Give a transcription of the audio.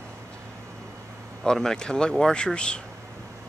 Automatic headlight washers.